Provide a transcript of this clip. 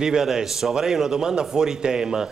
Scrive adesso: avrei una domanda fuori tema.